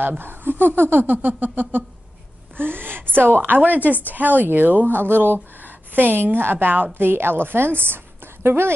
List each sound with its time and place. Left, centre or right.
0.2 s speech: right